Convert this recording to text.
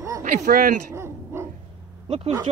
Hi, friend. Look who's